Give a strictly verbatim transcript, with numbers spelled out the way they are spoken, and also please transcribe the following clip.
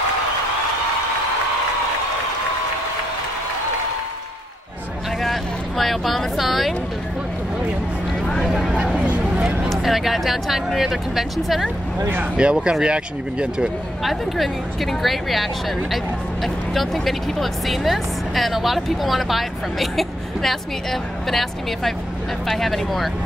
I got my Obama sign, and I got it downtown near the convention center. Yeah, what kind of reaction you've been getting to it? I've been getting, getting great reaction. I, I don't think many people have seen this, and a lot of people want to buy it from me and ask me, have been asking me if I if I have any more.